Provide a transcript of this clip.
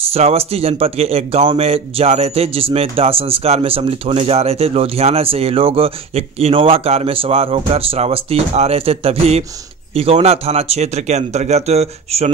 श्रावस्ती जनपद के एक गांव में जा रहे थे, जिसमें दाह संस्कार में सम्मिलित होने जा रहे थे। लुधियाना से ये लोग एक इनोवा कार में सवार होकर श्रावस्ती आ रहे थे। तभी इकौना थाना क्षेत्र के अंतर्गत